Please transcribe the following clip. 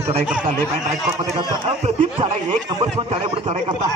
चढाई करता left and right मध्ये करता अप्रतिम चढाई, एक नंबर पण चढाई पुढे चढाई करता.